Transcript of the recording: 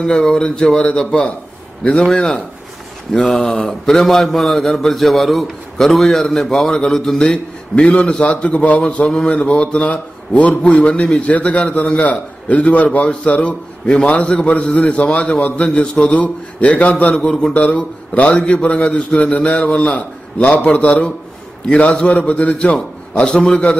వ్యవహరించేవారే తప్ప నిజమైన ప్రేమాభిమానాలు కనపరిచేవారు కరువయ్యారనే భావన కలుగుతుంది. మీలోని సాత్విక భావం, సౌమ్యమైన ప్రవర్తన, ఓర్పు ఇవన్నీ మీ చేతగానితనంగా ఎదుటివారు భావిస్తారు. మీ మానసిక పరిస్థితిని సమాజం అర్థం చేసుకోదు. ఏకాంతాన్ని కోరుకుంటారు. రాజకీయ పరంగా తీసుకునే నిర్ణయాల వలన లాభపడతారు. ఈ రాశివారు ప్రతినిత్యం అష్టములికా.